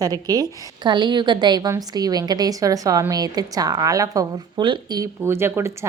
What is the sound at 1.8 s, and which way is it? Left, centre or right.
A woman's voice, right.